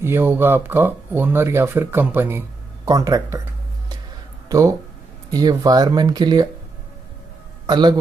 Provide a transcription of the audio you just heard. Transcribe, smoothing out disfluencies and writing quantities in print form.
ये होगा आपका ओनर या फिर कंपनी कॉन्ट्रैक्टर। तो ये वायरमैन के लिए अलग।